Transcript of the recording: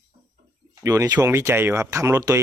อยู่ในช่วงวิจัยอยู่ครับทำรถตัวเอง